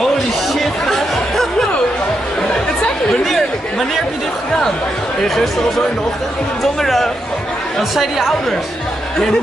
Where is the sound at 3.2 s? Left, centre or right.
Centre.